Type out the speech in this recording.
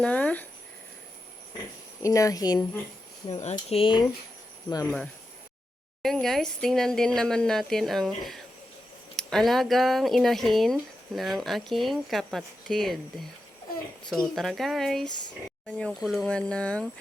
Na inahin ng aking mama. Ngayon guys, tingnan din naman natin ang alagang inahin ng aking kapatid. So tara guys. Yung kulungan ng